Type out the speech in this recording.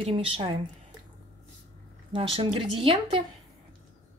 Перемешаем наши ингредиенты.